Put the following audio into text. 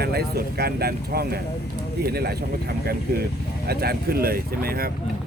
ไลฟ์สดการดันช่องเนี่ยที่เห็นในหลายช่องก็ทำกันคืออาจารย์ขึ้นเลยใช่ไหมครับ